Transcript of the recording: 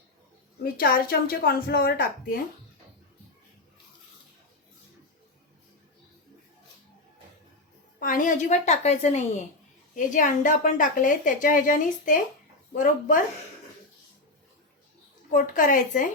मी 4 चमचे कॉर्नफ्लॉवर टाकते. पाणी अजिबात टाकायचं नाही आहे. हे जे अंड आपण टाकले त्याच्या ह्याच्यानीच ते बरोबर कोट करायचं आहे.